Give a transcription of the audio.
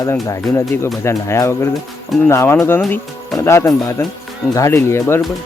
ગાઢ્યું નથી કોઈ, બધા નાહ્યા વગર. આમ તો નાહવાનું તો નથી, પણ દાંતન બાતન ગાડી લઈએ, બરાબર.